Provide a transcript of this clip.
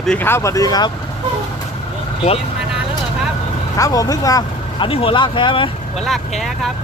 ดีครับสวัสดีครับ หัว มานานแล้วเหรอครับ ครับผมเพิ่งมา อันนี้หัวลากแท้ไหม หัวลากแท้ครับ